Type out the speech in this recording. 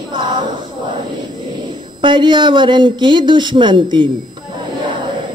पर्यावरण की दुश्मन तीन।